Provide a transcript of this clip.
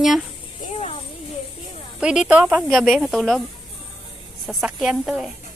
Niya. Pwede to pag gabi matulog. Sasakyan to eh.